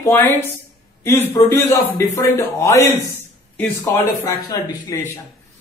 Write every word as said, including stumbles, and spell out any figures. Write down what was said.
Points is produced of different oils is called a fractional distillation.